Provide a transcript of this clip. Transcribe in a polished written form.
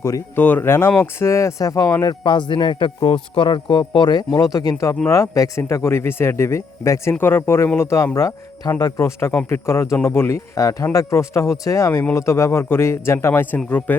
করি। তো রেনামক্সে সেফা ওয়ানের 5 দিনের একটা কোর্স করার পরে মূলত কিন্তু আমরা ভ্যাকসিনটা করি VCRDB। Vaccine করার পরে মূলত আমরা ঠান্ডা ক্রসটা কমপ্লিট করার জন্য বলি। ঠান্ডা ক্রসটা হচ্ছে আমি মূলত ব্যবহার করি জেন্টামাইসিন গ্রুপের।